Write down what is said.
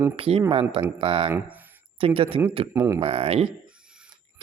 ผีมารต่างๆ จึงจะถึงจุดมุ่งหมาย